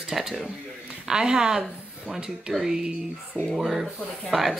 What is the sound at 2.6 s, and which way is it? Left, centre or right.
A woman's voice, centre.